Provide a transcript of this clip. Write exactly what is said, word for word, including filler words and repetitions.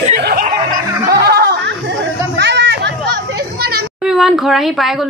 Everyone, ঘৰ আহি পাই গ'লো।